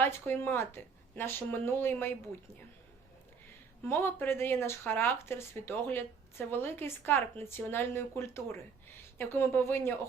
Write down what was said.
Батько й мати, наше минуле й майбутнє. Мова передає наш характер, світогляд, це великий скарб національної культури, яку ми повинні.